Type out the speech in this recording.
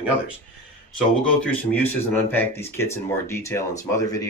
others. So we'll go through some uses and unpack these kits in more detail in some other videos.